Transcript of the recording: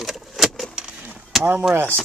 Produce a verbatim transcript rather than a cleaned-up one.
Armrest.